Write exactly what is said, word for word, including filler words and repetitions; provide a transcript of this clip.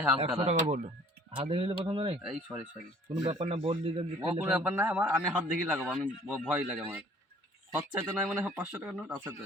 একশো টাকা বোর্ড হাত দেখে নিলে প্রথম নেই। এই সরি সরি। কোনো ব্যাপার না, বোর্ড দিকে। ও কোনো ব্যাপার না আমার, আমি হাত দেখে লাগাবো, আমি ভ- ভয় লাগে আমার। খরচাই তো নাই মনে হয়, পাঁচশো টাকার নোট আছে তো।